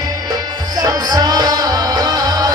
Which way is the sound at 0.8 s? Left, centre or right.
Right.